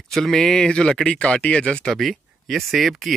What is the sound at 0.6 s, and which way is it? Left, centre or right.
Speech, left.